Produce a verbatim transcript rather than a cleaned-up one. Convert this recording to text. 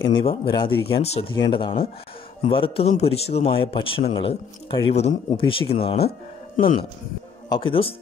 എന്നിവ വരാതിരിക്കാൻ ശ്രദ്ധിക്കേണ്ടതാണ്. വറുത്തതും പൊരിച്ചതുമായ ഭക്ഷണങ്ങൾ കഴിവതും ഉപേക്ഷിക്കുന്നതാണ് നന്ന്. Okay those.